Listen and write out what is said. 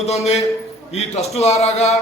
ఈ ట్రస్ట్ ద్వారాగా.